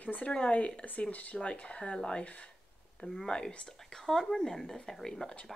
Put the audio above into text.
Considering I seem to like her life the most, I can't remember very much about.